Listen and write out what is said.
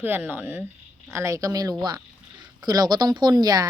พื่อนๆหนอนอะไรก็ไม่รู้อ่ะ คือเราก็ต้องพ่นยา